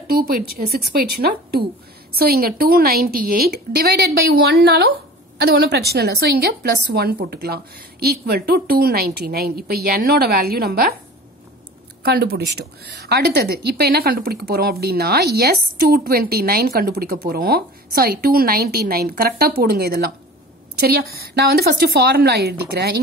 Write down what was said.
2 போயிடுச்சு, 6 போயிடுச்சுன்னா 2. ஸோ இங்க 298 டிவைடட் பை 1னாலும் அது ஒன்றும் பிரச்சனை இல்லை. ஸோ இங்க பிளஸ் 1 போட்டுக்கலாம். Equal to 299. இப்போ என்னோட வேல்யூ நம்ம கண்டுபிடிச்சிட்டோம். அடுத்தது இப்போ என்ன கண்டுபிடிக்க போறோம் அப்படின்னா S 229 கண்டுபிடிக்க போறோம். சாரி, 299. கரெக்டா போடுங்க இதெல்லாம், சரியா? நான் வந்து ஃபர்ஸ்ட் ஃபார்முலா எழுதிக்கிறேன்.